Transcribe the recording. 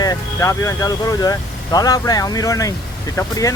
ચા પીવાનું ચાલુ કરવું જોઈએ. તો હાલો આપણે અમીરો નહીં જે ટપરી છે.